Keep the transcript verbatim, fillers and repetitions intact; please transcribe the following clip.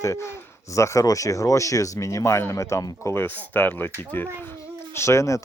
За хороші гроші, з мінімальними там, коли стерли тільки шини.